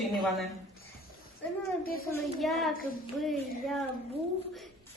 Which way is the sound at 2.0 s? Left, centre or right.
Centre.